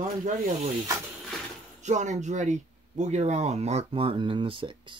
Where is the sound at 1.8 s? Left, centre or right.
Right.